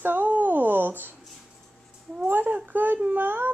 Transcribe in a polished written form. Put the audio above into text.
Old. What a good mama.